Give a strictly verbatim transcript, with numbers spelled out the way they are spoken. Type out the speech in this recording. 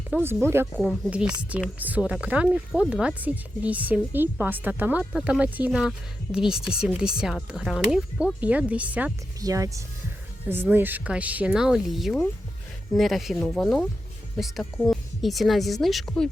Ну, з буряком двісті сорок грамів по двадцять вісім. І паста томатна томатіна двісті сімдесят грамів по п'ятдесят п'ять. Знижка ще на олію, нерафіновану, ось таку. І ціна зі знижкою.